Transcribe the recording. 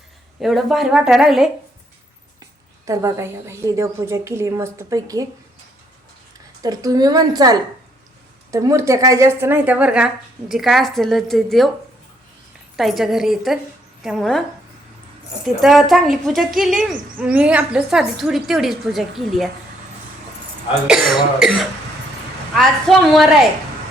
एवढं भारी वाटायला लागले. तर बघा, या बाई देवपूजा केली मस्तपैकी. तर तुम्ही म्हणचाल तर मूर्त्या काय जास्त नाही त्या बरं का, जे काय असतील ते देव ताईच्या घरी येतं, त्यामुळं तिथं चांगली पूजा केली. मी आपलं साधी थोडी तेवढीच पूजा केली आहे. आज सोमवार आहे.